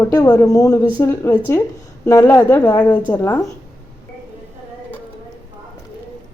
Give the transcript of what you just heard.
போட்டு ஒரு 3 விசில் வச்சு நல்லா அதை வேக வச்சிடலாம்.